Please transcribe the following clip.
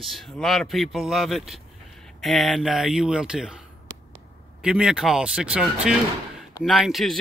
A lot of people love it, and you will too. Give me a call, 602-920.